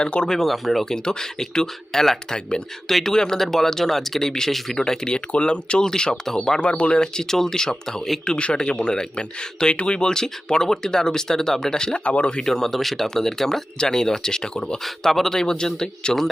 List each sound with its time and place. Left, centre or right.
0.0 s speech: left
0.3 s speech: centre
0.9 s speech: centre
6.6 s speech: left
12.0 s speech: left
12.4 s speech: centre
14.8 s speech: centre